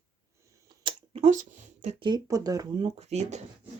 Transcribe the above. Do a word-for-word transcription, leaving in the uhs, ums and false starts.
Ось такий подарунок від.